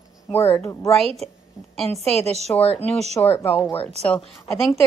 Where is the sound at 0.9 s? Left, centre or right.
Centre.